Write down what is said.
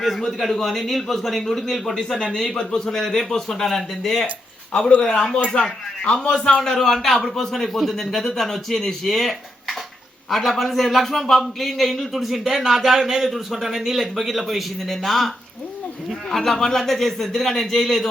మూతి కడుక్కొని నీళ్ళు పోసుకొని, ఉడికి నీళ్ళు పట్టిస్తాను, నేను నీళ్ళు పత్తి పోసుకుని రేపు పోసుకుంటాను అంటుంది. అప్పుడు అమ్మ వస్తా ఉన్నారు అంటే అప్పుడు పోసుకొని పోతుంది. నేను గదుతాను వచ్చి అనేసి అట్లా పనులు లక్ష్మణ్ పాపం క్లీన్గా ఇండ్లు తుడిచింటే నా జాగ్రత్త నేనే తుడుచుకుంటాను, నీళ్ళు ఎత్తి బకెట్లో పోయేసింది నిన్న. అట్లా పనులు అంతా చేస్తుంది. తిరగా నేను చేయలేదు.